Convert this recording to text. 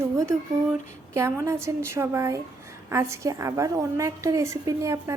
শুভ দুপুর। কেমন আছেন সবাই? আজকে আবার অন্য একটা রেসিপি নিয়ে আপনাদের।